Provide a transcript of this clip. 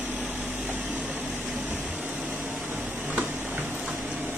(no speech)